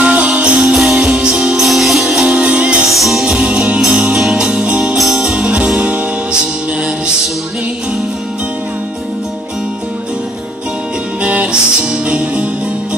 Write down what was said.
All the things I couldn't see. 'Cause it matters to me. It matters to me.